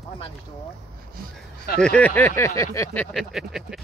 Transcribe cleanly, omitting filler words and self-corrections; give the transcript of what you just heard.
I managed all right.